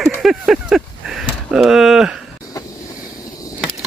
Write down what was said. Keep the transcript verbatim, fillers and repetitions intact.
uh.